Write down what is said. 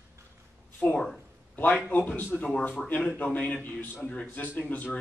4, blight opens the door for eminent domain abuse under existing Missouri